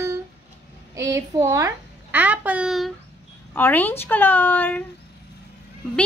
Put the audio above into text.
A for apple, orange color. B.